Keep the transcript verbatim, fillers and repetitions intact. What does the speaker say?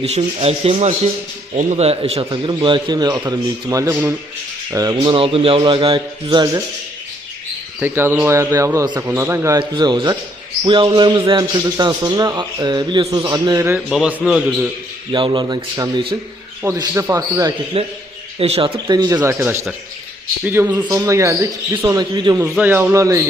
Dişim erkeğim var ki onunla da eş atabilirim. Bu erkeğimle atarım büyük ihtimalle. Bunun e, bundan aldığım yavrular gayet güzeldi. Tekrardan o ayarda yavru alırsak onlardan gayet güzel olacak. Bu yavrularımızı da yem kırdıktan sonra e, biliyorsunuz anneleri babasını öldürdü yavrulardan kıskandığı için. O dişi de farklı bir erkekle eşe atıp deneyeceğiz arkadaşlar. Videomuzun sonuna geldik. Bir sonraki videomuzda yavrularla ilgili.